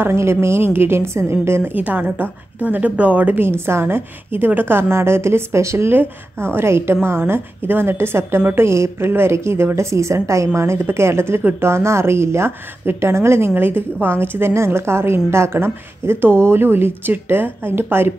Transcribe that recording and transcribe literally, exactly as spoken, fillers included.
പറഞ്ഞില്ലേ main ingredients ഉണ്ട് എന്ന്, ഇതാണ് കേട്ടോ. ഇത് വന്നിട്ട് ബ്രോഡ് ബീൻസാണ്. ഇതിവിടെ കർണാടകത്തിൽ സ്പെഷ്യൽ ഒരു ഐറ്റമാണ്. ഇത് വന്നിട്ട് September to April വരയ്ക്ക് ഇതിവിടെ സീസൺ ടൈമാണ്. ഇതിപ്പോൾ കേരളത്തിൽ കിട്ടുമെന്ന് അറിയില്ല. കിട്ടുകയാണെങ്കിൽ നിങ്ങളിത് വാങ്ങിച്ച് തന്നെ നിങ്ങൾ കറി ഉണ്ടാക്കണം. ഇത് തോല് ഒലിച്ചിട്ട് അതിന്റെ പരിപ്പ്.